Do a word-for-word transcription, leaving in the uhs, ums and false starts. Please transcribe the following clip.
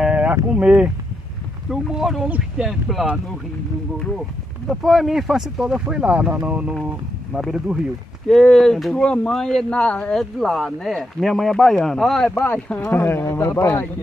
É, a comer. Tu morou uns tempos lá no Rio, não morou? Foi, a minha infância toda foi lá, no, no, no na beira do rio. Porque sua mãe é, na, é de lá, né? Minha mãe é baiana. Ah, é baiana, é, é da baiana. Bahia.